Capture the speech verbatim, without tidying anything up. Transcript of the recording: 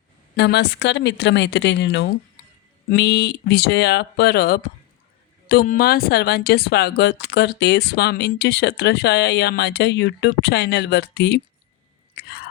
नमस्कार मित्रमैत्रिणींनो, मी विजया परब तुम्हा सर्वांचे स्वागत करते स्वामींची छत्रछाया या माझ्या यूट्यूब चॅनलवरती.